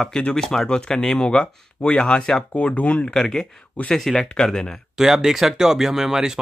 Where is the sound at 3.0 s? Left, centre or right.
Centre.